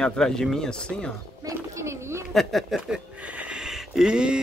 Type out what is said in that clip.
Atrás de mim assim, ó. Bem pequenininho. E